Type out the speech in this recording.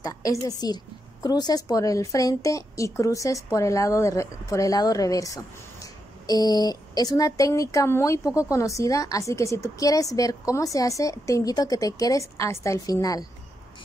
Es decir, cruces por el frente y cruces por el lado reverso. Es una técnica muy poco conocida, así que si tú quieres ver cómo se hace, te invito a que te quedes hasta el final.